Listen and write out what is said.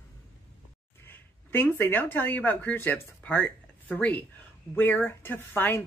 Things They Don't Tell You About Cruise Ships, Part 3, where to find